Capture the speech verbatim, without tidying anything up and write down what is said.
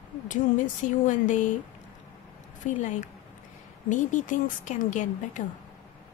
do miss you and they feel like maybe things can get better.